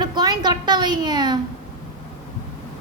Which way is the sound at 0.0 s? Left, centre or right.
Centre.